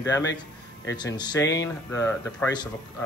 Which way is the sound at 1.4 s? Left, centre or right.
Left.